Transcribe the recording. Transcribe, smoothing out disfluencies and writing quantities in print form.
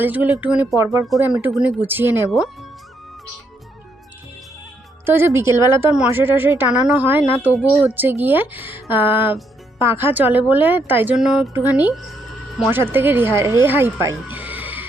বালিশগুলো একটুখানি পরপর করে আমি একটুখানি গুছিয়ে নেব। তো যে বিকেলবেলা তো আর মশারি টশারি টানানো হয় না, তবুও হচ্ছে গিয়ে পাখা চলে বলে তাই জন্য একটুখানি মশার থেকে রেহাই পাই।